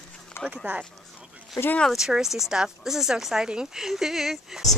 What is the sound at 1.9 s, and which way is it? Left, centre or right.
Speech, centre.